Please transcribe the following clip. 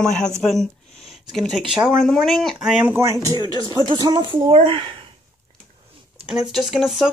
My husband is going to take a shower in the morning. I am going to just put this on the floor and it's just going to soak.